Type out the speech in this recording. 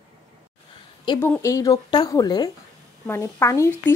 এবং এই রোগটা হলে মানে পানির